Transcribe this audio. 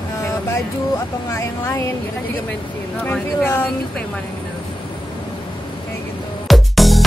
baju atau nggak yang lain gitu. Jadi Juga main film. Main film. Jupe kemarin terus. Kayak gitu.